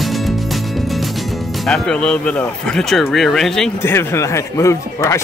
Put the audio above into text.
After a little bit of furniture rearranging, David and I moved, or I